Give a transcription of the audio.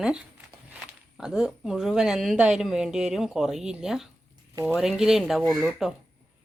അത് മുഴുവൻ എന്തായാലും വേണ്ടി വരും, കുറയില്ല, പോരെങ്കിലേ ഉണ്ടാവുള്ളൂ കേട്ടോ.